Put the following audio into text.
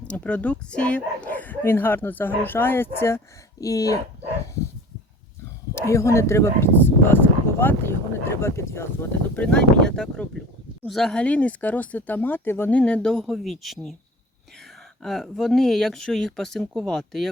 продукції, він гарно загружається і його не треба пасинкувати, його не треба підв'язувати. Ну, принаймні, я так роблю. Взагалі низькорослі томати, вони недовговічні. Вони, якщо їх пасинкувати,